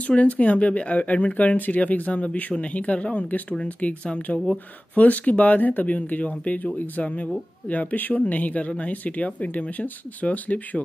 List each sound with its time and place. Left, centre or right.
0.0 s speech: left